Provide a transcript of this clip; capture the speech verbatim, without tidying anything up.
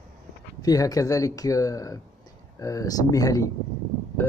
فيها كذلك آه، آه، سميها لي.